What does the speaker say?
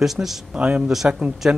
Business. I am the second.